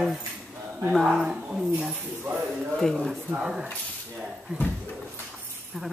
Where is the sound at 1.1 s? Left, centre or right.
Centre.